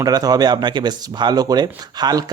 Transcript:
হবে আপনাকে বেশ ভালো করে হালকা।